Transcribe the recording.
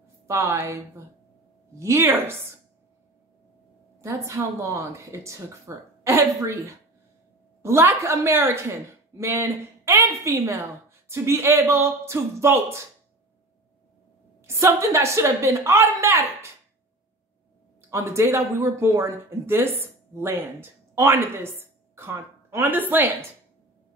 5 years. That's how long it took for every Black American, man and female, to be able to vote. Something that should have been automatic on the day that we were born in this land, on this land.